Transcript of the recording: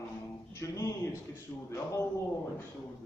Чернігівське всюди, Оболонь всюди.